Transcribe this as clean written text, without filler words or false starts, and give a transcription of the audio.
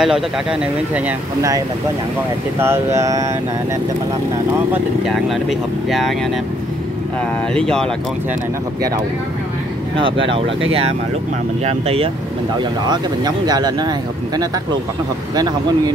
Hello tất cả các anh em bến xe nha. Hôm nay mình có nhận con Exciter nè anh em 135 là nó có tình trạng là nó bị hụt ga nha anh em. Lý do là con xe này nó hụt ga đầu. Nó hụt ga đầu là cái ga mà lúc mà mình ra MT á, mình đậu vòng đỏ cái mình nhóng ga lên nó hay hụt cái nó tắt luôn, hoặc nó hụt cái nó không có.